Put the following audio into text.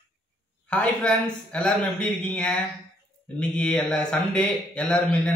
Hi friends, எல்லாரும் எப்படி இருக்கீங்க? இன்னைக்கு எல்லா சண்டே, எல்லாரும் என்ன